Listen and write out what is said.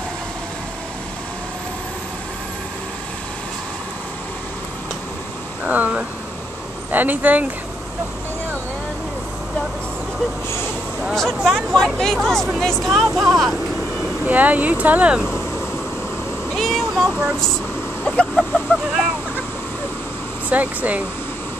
Anything? I know, man. You should ban white vehicles from this car park. Yeah, you tell them. Ew, I'm all gross. Sexy.